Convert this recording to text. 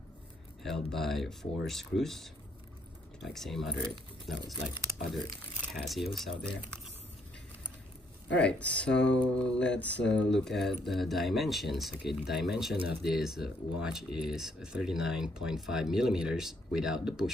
Held by four screws, like same other, no, it's like other Casios out there. All right, so let's look at the dimensions. Okay, the dimension of this watch is 39.5 millimeters without the push.